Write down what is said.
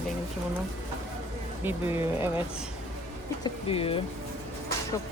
Benimki bunun bir büyüğü, evet. Bir tık büyüğü. Çok.